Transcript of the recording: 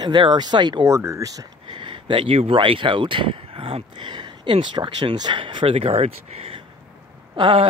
There are site orders that you write out, instructions for the guards.